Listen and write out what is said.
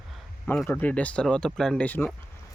మళ్ళీ 20 డేస్ తర్వాత ప్లాంటేషన్.